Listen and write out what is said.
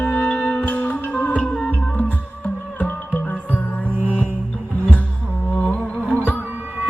อาศัยเพียงขอ